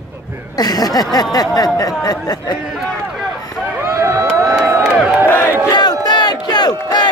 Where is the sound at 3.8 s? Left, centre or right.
Right.